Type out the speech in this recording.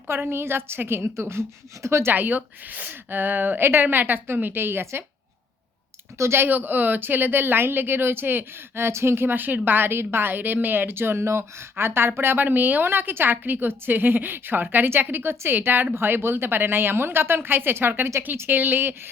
করে নিয়ে যাচ্ছে কিন্তু। তো যাই হোক, এটার ম্যাটার তো মিটেই গেছে। তো যাই হোক, ছেলেদের লাইন লেগে রয়েছে ছেঙ্খে মাসির বাড়ির বাইরে মেয়ের জন্য। আর তারপরে আবার মেয়েও নাকি চাকরি করছে, সরকারি চাকরি করছে, এটা আর ভয়ে বলতে পারে না, এমন গাতন খাইছে সরকারি চাকরি ছেলে।